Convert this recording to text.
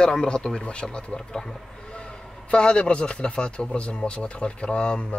عمرها طويل ما شاء الله تبارك الرحمن. فهذه أبرز الاختلافات وأبرز المواصفات اخواني الكرام.